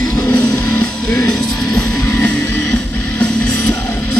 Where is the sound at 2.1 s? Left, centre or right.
Left.